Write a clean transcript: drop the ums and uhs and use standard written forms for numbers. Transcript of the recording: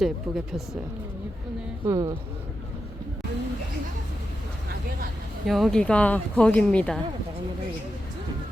예쁘게 폈어요. 예쁘네. 응. 여기가 거기입니다.